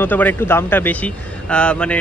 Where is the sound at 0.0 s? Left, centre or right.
Centre.